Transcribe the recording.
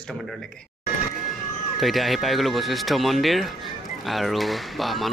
মন্দিৰলৈকে। তো এতিয়া আহি পাই গ'লোঁ বশিষ্ঠ মন্দিৰ আৰু বা মানুহ।